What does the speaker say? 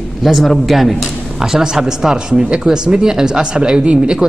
لازم ارج جامد عشان اسحب ال starch من ال aqueous media، اسحب ال iodine من ال aqueous.